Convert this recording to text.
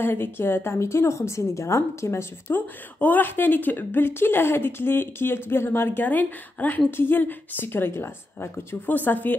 هذيك تاع 250 غرام كما شفتوا، وراح ثاني بالكيله هذيك اللي كيلت بها المارغرين راح نكيل sucre glace. راكم تشوفوا صافي.